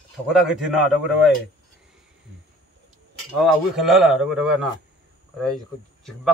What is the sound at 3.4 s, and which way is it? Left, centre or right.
A man's voice, centre.